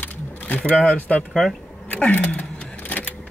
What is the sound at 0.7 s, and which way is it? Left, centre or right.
Speech, left.